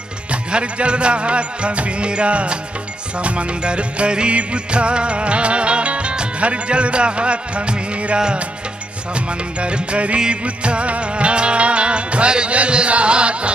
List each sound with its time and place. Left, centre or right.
0.3 s music: right